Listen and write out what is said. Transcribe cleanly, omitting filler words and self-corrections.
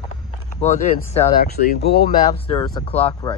Well, it didn't sound actually. In Google Maps, there's a clock right.